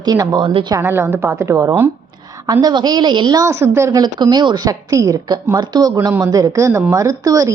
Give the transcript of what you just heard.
நம்ம வந்து சேனலில் வந்து பார்த்துட்டு வரோம். அந்த வகையில் எல்லா சித்தர்களுக்குமே ஒரு சக்தி இருக்குது, மருத்துவ குணம் வந்து இருக்குது. அந்த மருத்துவ